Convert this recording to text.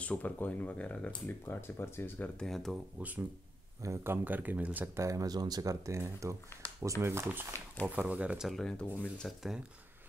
Super coin वगैरह अगर फ्लिपकार्ट से परचेज़ करते हैं तो उसमें कम करके मिल सकता है। अमेज़ोन से करते हैं तो उसमें भी कुछ ऑफ़र वगैरह चल रहे हैं तो वो मिल सकते हैं।